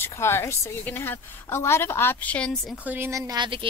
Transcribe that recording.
Car. So you're going to have a lot of options, including the navigation.